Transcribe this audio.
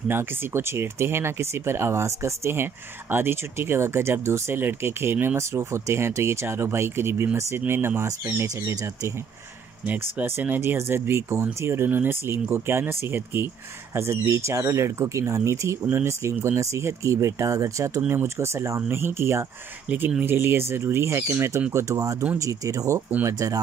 ना किसी को छेड़ते हैं, ना किसी पर आवाज़ कसते हैं। आधी छुट्टी के वक्त जब दूसरे लड़के खेल में मसरूफ़ होते हैं तो ये चारों भाई करीबी मस्जिद में नमाज़ पढ़ने चले जाते हैं। नेक्स्ट क्वेश्चन है जी, हज़रत बी कौन थी और उन्होंने सलीम को क्या नसीहत की? हज़रत बी चारों लड़कों की नानी थी। उन्होंने सलीम को नसीहत की, बेटा अगरचा तुमने मुझको सलाम नहीं किया, लेकिन मेरे लिए ज़रूरी है कि मैं तुमको दुआ दूँ, जीते रहो, उम्र दराज।